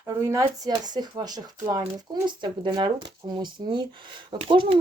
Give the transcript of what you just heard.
Руйнація всіх ваших планів. Комусь це буде на руку, комусь ні. Кожному.